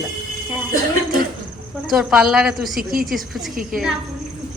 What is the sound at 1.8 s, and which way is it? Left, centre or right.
A woman's voice, centre.